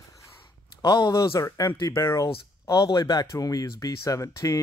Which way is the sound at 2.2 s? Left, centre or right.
Left.